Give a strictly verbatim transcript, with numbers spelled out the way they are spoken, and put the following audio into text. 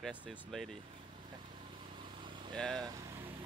This lady. Yeah.